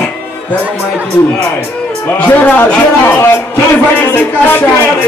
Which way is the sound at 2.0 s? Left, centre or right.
Left.